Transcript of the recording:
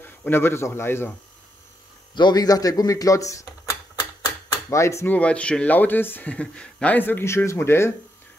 Und dann wird es auch leiser. So, wie gesagt, der Gummiklotz war jetzt nur, weil es schön laut ist. Nein, ist wirklich ein schönes Modell.